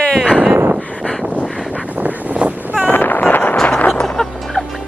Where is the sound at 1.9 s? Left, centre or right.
Right.